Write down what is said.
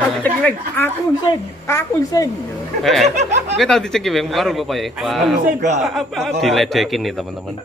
Cekiwing, aku isin, aku isin. Kowe tau dicekiwing karo bapak ya? Wah. Diledekin nih, teman-teman.